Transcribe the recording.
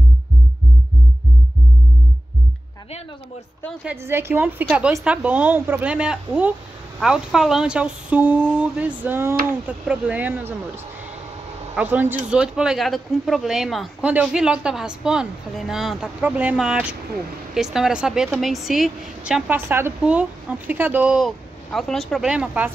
Tá vendo, meus amores? Então quer dizer que o amplificador está bom. O problema é o alto-falante, é o subzão. Tá com problema, meus amores. Alto-falante 18 polegadas com problema. Quando eu vi logo que tava raspando, falei, não, tá problemático. A questão era saber também se tinha passado por amplificador. Alto-falante problema, passa.